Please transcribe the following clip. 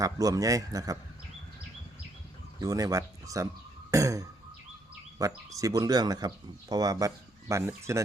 ภาพรวมใหญ่นะครับ อยู่ในวัด วัดศรีบุญเรืองนะครับ เพราะว่าวัดบ้านชนะ